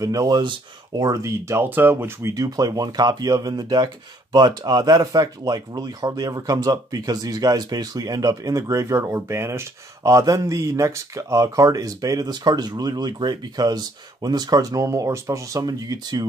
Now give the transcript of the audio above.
Vanillas or the Delta, which we do play one copy of in the deck. But that effect like really hardly ever comes up because these guys basically end up in the graveyard or banished. Then the next card is Beta. This card is really, really great because when this card's normal or special summoned, you get to